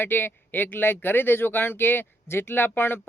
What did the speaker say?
માટે એક લાઈક કરી દેજો, કારણ કે જેટલા પણ